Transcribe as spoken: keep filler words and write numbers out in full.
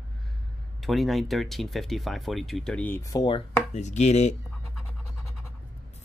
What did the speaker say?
twenty-nine, thirteen, fifty-five, forty-two, thirty-eight, four. Let's get it.